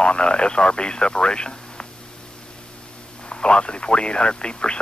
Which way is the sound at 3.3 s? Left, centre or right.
Left.